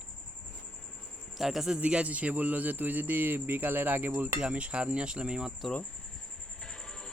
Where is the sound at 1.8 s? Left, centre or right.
Right.